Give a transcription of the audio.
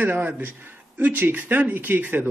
Devam etmiş. 3x'ten 2x'e doğru.